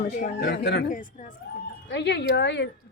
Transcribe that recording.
అయ్యయ్యో.